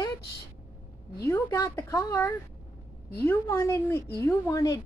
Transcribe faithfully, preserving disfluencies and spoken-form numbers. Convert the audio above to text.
Bitch, you got the car. You wanted me, you wanted